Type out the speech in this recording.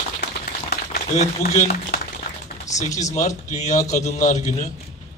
Evet, bugün 8 Mart Dünya Kadınlar Günü.